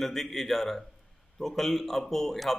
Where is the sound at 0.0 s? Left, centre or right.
Centre.